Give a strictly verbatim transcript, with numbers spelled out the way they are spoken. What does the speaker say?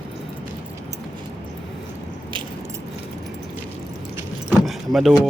มาดู